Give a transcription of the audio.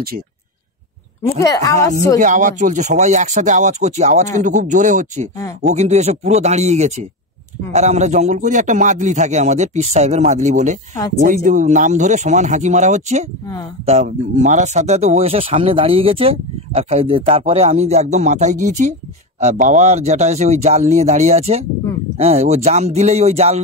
মুখের আওয়াজ চলছে, সবাই একসাথে আওয়াজ করছি, আওয়াজ কিন্তু খুব জোরে হচ্ছে। ও কিন্তু এসে পুরো দাঁড়িয়ে গেছে। আর আমরা জঙ্গল করি, একটা মাদলি থাকে আমাদের, পীর সাহেবের মাদলি বলে, ওই নাম ধরে সমান হাঁকি মারা হচ্ছে। তা মারার সাথে সাথে ও এসে সামনে দাঁড়িয়ে গেছে। আর তারপরে আমি একদম মাথায় গিয়েছি, আর বাবার যেটা এসে ওই জাল নিয়ে দাঁড়িয়ে আছে। হ্যাঁ, ও জাম দিলেই ওই জাল।